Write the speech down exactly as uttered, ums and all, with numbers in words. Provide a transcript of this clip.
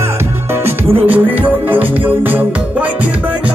Guno muliro.